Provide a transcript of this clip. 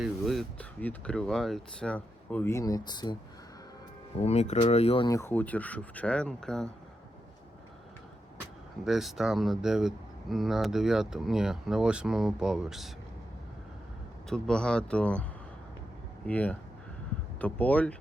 Вид відкривається у Вінниці, у мікрорайоні Хутір Шевченка. Десь там на 9, на 9, ні, на 8 поверсі. Тут багато є тополь.